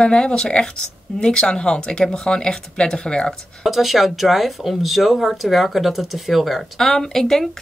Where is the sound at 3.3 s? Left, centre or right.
Centre.